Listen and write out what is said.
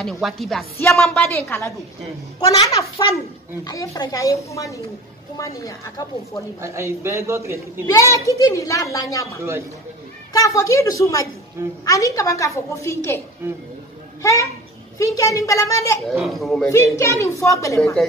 Ni waati bɛɛ a siyamanba de kala don. Kɔnɔ an na fanu a ye fɛɛrɛ kɛ, a ye kuma nin a ka bon fɔli ma. Ayi, bɛɛ dɔ tigɛ kiti. Bɛɛ kiti nin la ɲa ma. K'a fɔ k'i dusu ma di ani kaban k'a fɔ ko finkɛ. Hɛ, finkɛ nin gbɛlɛma dɛ, finkɛ nin fɔ gbɛlɛma.